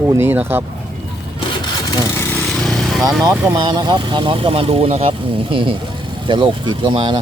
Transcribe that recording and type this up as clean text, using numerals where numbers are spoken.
คู่นี้นะครับ ธานอสก็มานะครับธานอสก็มาดูนะครับ จะโรคจิตก็มานะ